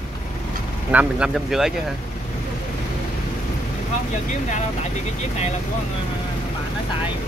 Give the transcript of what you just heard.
5 550 chứ hả? Không, giờ kiếm ra đâu, tại vì cái chiếc này là của bạn nó xài.